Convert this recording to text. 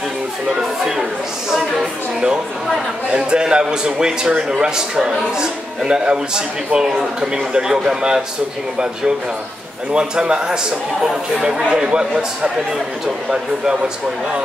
Dealing with a lot of fears, you know? And then I was a waiter in a restaurant, and I would see people coming with their yoga mats talking about yoga. And one time I asked some people who came every day, what's happening? You talk about yoga, what's going on?